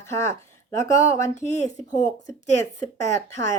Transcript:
ค่ะ แล้วก็วันที่ 16 17 18 ถ่าย